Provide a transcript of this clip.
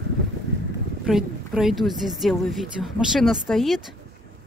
Пройду здесь, сделаю видео. Машина стоит.